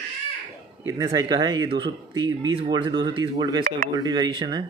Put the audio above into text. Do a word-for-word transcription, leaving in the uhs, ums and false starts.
इतने साइज का है। ये दो सौ बीस वोल्ट से दो सौ तीस वोल्ट का इसका वोल्टेज वेरिएशन है।